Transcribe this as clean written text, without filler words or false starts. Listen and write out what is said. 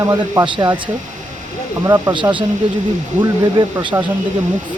আমাদের পাশে আছে। আমরা প্রশাসনকে যদি ভুল ভেবে প্রশাসন থেকে মুখ